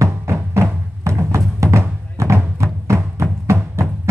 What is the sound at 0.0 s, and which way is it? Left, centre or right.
Music, right.